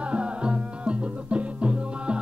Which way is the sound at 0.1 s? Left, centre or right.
Centre.